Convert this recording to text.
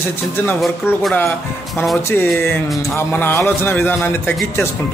చిన్న చిన్న వర్కులు కూడా మనం వచ్చి మన ఆలోచన విధానాన్ని తగ్గించేసుకుంటాం.